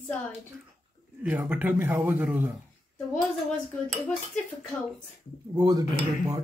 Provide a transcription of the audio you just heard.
Side. Yeah, but tell me, how was the Roza? The Roza was good. It was difficult. What was the difficult part?